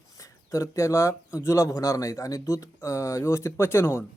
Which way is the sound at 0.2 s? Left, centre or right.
Left.